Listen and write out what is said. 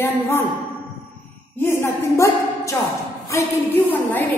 N1 is nothing but charge. I can give one live.